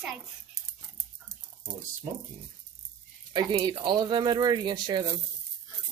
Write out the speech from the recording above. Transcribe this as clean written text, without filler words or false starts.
Well, it's smoking. Are you gonna eat all of them, Edward, or are you gonna share them?